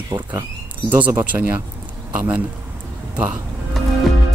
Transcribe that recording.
Borka. Do zobaczenia. Amen. Pa.